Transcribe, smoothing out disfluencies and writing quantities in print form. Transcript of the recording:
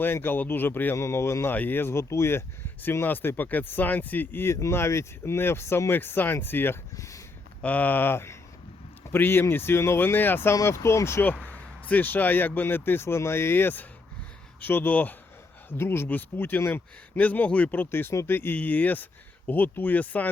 Маленька, але дуже приємна новина. ЄС готує 17-й пакет санкцій, і навіть не в самих санкціях приємність цієї новини, а саме в тому, що США якби не тисли на ЄС щодо дружби з Путіним, не змогли протиснути, і ЄС готує санкції.